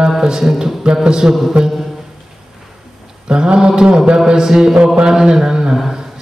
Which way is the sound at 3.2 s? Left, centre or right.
Right.